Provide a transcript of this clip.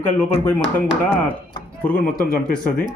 లోపలికి పోయి మొత్తం కూడా పురుగులు మొత్తం చంపేస్తుంది.